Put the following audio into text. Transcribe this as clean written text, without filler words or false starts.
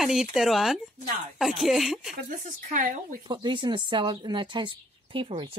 Can eat that one. No. Okay. No. But this is kale. We put these in a salad and they taste peppery.